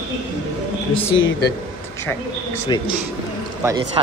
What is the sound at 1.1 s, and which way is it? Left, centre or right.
Speech, left.